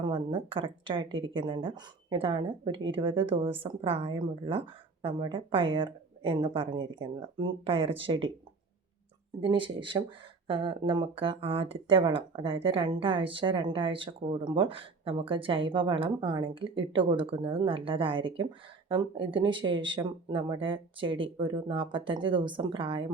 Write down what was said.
വന്ന് കറക്റ്റായിട്ടിരിക്കുന്നുണ്ട്. ഇതാണ് ഒരു 20 ദിവസം പ്രായമുള്ള നമ്മുടെ പയർ എന്ന് പറഞ്ഞിരിക്കുന്നത്, പയർ ചെടി. ഇതിന് ശേഷം നമുക്ക് ആദ്യത്തെ വളം, അതായത് രണ്ടാഴ്ച രണ്ടാഴ്ച കൂടുമ്പോൾ നമുക്ക് ജൈവവളം ആണെങ്കിൽ ഇട്ട് കൊടുക്കുന്നത് നല്ലതായിരിക്കും. ഇതിന് ശേഷം നമ്മുടെ ചെടി ഒരു 45 ദിവസം പ്രായം.